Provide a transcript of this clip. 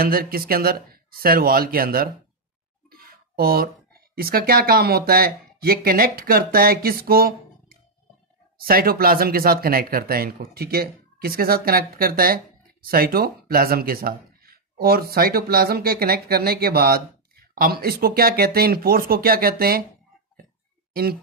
अंदर, किसके अंदर? सेल वॉल के अंदर। और इसका क्या काम होता है? ये कनेक्ट करता है किसको? साइटोप्लाज्म के साथ कनेक्ट करता है इनको, ठीक है। किसके साथ कनेक्ट करता है? साइटोप्लाज्म के साथ। और साइटोप्लाज्म के कनेक्ट करने के बाद हम इसको क्या कहते हैं? इन पोर्स को क्या कहते हैं? इन।